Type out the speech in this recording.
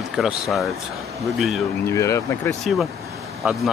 Красавец. Выглядит он невероятно красиво. Одна.